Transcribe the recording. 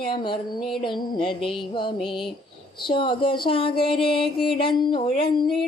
മർന്നിടുന്ന ദൈവമേ, ശോകസാഗരേ കിടന്നുഴന്നിടുന്ന.